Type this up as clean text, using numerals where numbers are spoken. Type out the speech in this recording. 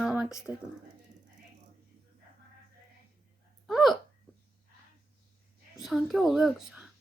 Almak istedim. Ama sanki oluyor güzel.